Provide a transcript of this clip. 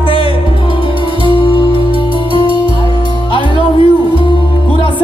I love you.